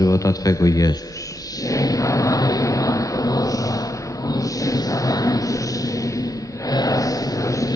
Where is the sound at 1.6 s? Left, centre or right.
Left.